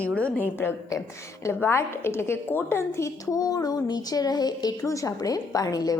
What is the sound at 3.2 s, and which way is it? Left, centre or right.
A woman's voice, left.